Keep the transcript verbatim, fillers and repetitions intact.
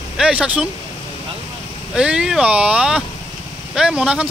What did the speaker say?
এই চাওকচোন, এই এই মোনাখন।